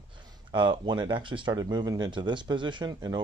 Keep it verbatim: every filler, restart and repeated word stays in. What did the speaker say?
Uh, when it actually started moving into this position and over.